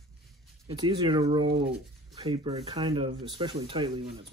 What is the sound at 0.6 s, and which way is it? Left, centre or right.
Speech, centre.